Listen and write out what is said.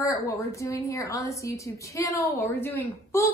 What we're doing here on this YouTube channel, what we're doing full